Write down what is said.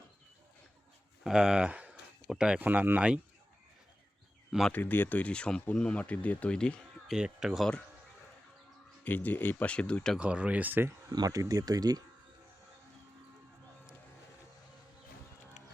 ওটা এখন আর নাই। মাটি দিয়ে তৈরি, সম্পূর্ণ মাটি দিয়ে তৈরি এই একটা ঘর। এই যে এই পাশে দুইটা ঘর রয়েছে মাটি দিয়ে তৈরি।